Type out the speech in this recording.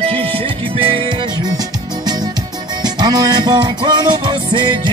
Te encher de beijos. Só não é bom quando você